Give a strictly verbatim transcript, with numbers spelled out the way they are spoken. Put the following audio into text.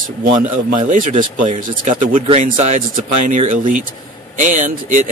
One of my Laserdisc players. It's got the wood grain sides, it's a Pioneer Elite, and it